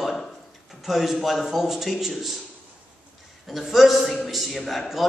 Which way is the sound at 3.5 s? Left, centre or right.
Centre.